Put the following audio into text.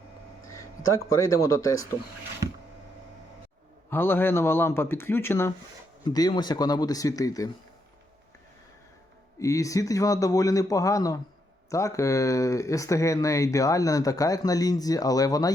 І так, перейдемо до тесту. Галогенова лампа підключена. Дивимося, як вона буде світити. І світить вона доволі непогано. Так, СТГ не ідеальна, не така, як на лінзі, але вона